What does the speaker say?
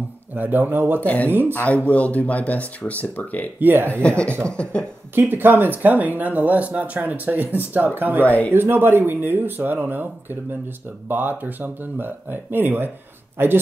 And I don't know what that means. I will do my best to reciprocate. Yeah. So keep the comments coming. Nonetheless, not trying to tell you to stop commenting. Right. It was nobody we knew, so I don't know. Could have been just a bot or something. But anyway, I just